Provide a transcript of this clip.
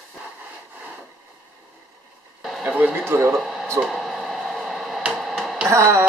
Einfach ins Mittlere, oder? So.